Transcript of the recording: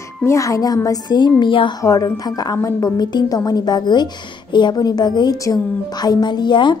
Miya haina hamase miya hor wng thangkha amani bo meeting tongmani bagwi, aboni bagwi chwng phaimaliya.